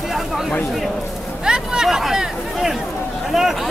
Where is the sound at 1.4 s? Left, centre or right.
Centre.